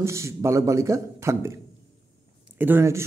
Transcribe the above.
বালক বালিকা থাকবে। এ ধরনের একটি।